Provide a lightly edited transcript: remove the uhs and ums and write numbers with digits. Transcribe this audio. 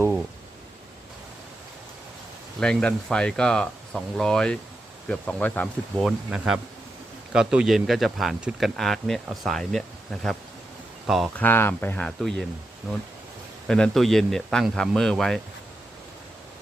ตู้ แรงดันไฟก็ 200 เกือบ 230 โวลต์นะครับ ก็ตู้เย็นก็จะผ่านชุดกัน arc เนี่ยเอาสายเนี่ยนะครับ ต่อข้ามไปหาตู้เย็นนู้นเพราะฉะนั้นตู้เย็นเนี่ยตั้ง timer ไว้